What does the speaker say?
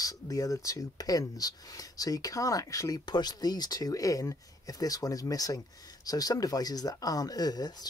The other two pins. So you can't actually push these two in if this one is missing. So some devices that aren't earthed